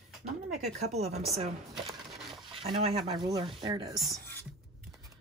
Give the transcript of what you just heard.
And I'm gonna make a couple of them, so I know I have my ruler. There it is.